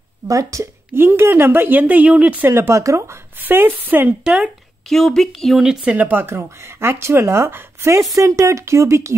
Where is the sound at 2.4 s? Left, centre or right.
Right.